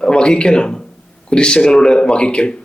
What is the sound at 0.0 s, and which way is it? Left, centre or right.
Speech, centre.